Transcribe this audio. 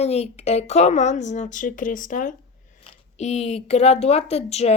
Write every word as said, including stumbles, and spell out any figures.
E, command, znaczy crystal i graduated.